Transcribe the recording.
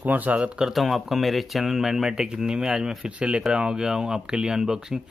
कुमार स्वागत करता हूं आपका मेरे चैनल मैनमैटेक हिंदी में। आज मैं फिर से लेकर आ गया हूं आपके लिए अनबॉक्सिंग।